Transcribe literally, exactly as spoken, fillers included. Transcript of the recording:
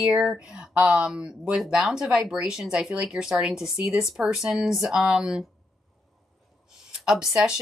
Here, um, with Bound to Vibrations, I feel like you're starting to see this person's, um, obsession.